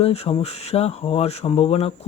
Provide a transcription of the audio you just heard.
সমস্যা হওয়ার সম্ভাবনা খুব।